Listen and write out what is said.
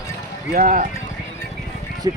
या.